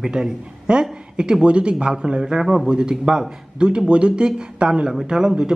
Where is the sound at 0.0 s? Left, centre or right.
Centre.